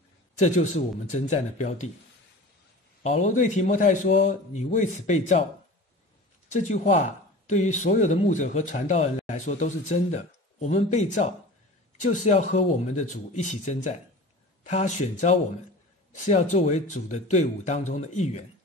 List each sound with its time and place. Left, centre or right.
0.4 s a man's voice: left
3.0 s a man's voice: left
6.5 s a man's voice: left
12.3 s a man's voice: left